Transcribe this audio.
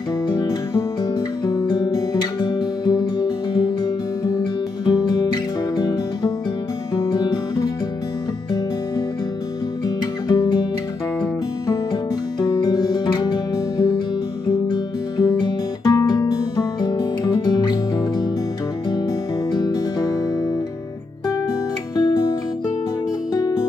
(no speech)